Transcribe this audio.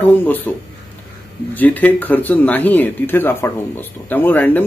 होऊन बसतो. जिथे खर्च नाहीये तिथेच अफाट होऊन बसतो. त्यामुळे रॅन्डम.